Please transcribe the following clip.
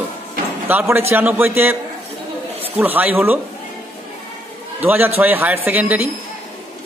তারপরে 96-তে school high হলো, 2006-এ higher secondary.